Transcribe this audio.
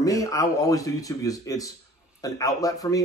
Me, I will always do YouTube because it's an outlet for me.